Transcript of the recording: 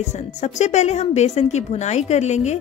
सबसे पहले हम बेसन की भुनाई कर लेंगे।